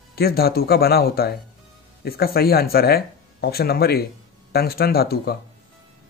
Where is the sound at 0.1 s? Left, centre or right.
Left.